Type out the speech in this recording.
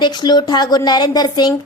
అధ్యక్షులు ఠాగూర్ నరేందర్ సింగ్.